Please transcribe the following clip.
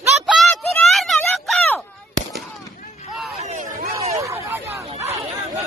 ¡No puedo tirarme, loco!